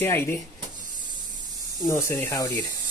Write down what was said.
Aire no se deja abrir.